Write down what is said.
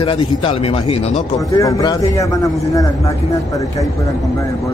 Será digital, me imagino, ¿no? Posteriormente ya van a funcionar las máquinas para que ahí puedan comprar el boleto.